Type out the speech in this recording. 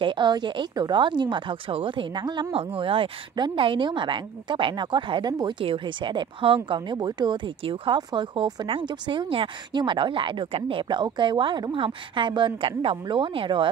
Chạy ơ chạy ét đồ đó, nhưng mà thật sự thì nắng lắm mọi người ơi. Đến đây nếu mà các bạn nào có thể đến buổi chiều thì sẽ đẹp hơn, còn nếu buổi trưa thì chịu khó phơi khô phơi nắng chút xíu nha. Nhưng mà đổi lại được cảnh đẹp là ok quá rồi đúng không? Hai bên cảnh đồng lúa nè, rồi.